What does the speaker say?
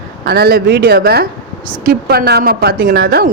அதனால் வீடியோவை ஸ்கிப் பண்ணாமல் பார்த்தீங்கன்னா தான்.